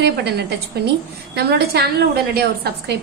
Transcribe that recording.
பட்டனை டச் பண்ணி நம்மளோட சேனலை உடனடியாக ஒரு சப்ஸ்கிரைப்.